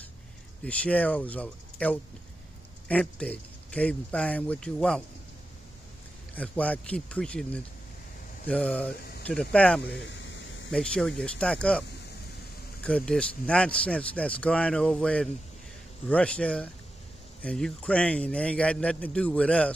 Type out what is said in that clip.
The shelves are empty. Can't even find what you want. That's why I keep preaching to the family. Make sure you stock up, because this nonsense that's going over in Russia and Ukraine, they ain't got nothing to do with us.